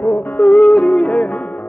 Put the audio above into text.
(no speech)